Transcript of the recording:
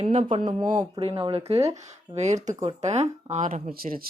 என்ன பண்ணுமோ அப்படின்னு அவளுக்கு வேர்த்து கொட்ட ஆரம்பிச்சிருச்சு.